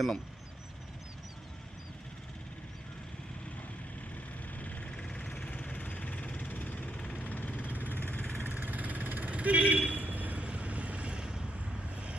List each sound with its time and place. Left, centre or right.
4.5 s vehicle: left
8.4 s vehicle: right
10.0 s a sound: right; by 11.4 s centre